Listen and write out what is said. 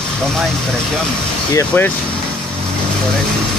Toma de impresión. Y después. Por eso.